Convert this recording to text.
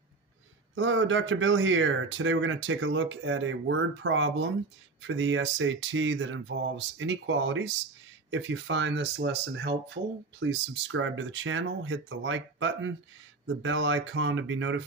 Hello, Dr. Bill here. Today we're going to take a look at a word problem for the SAT that involves inequalities. If you find this lesson helpful, please subscribe to the channel, hit the like button, the bell icon to be notified.